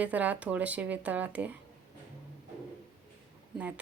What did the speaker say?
राहा, थोडेसे वितळा ते, नाही.